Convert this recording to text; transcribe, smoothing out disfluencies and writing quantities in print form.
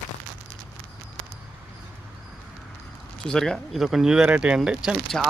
చూసారుగా, ఇది ఒక న్యూ వెరైటీ అండి. చాలా.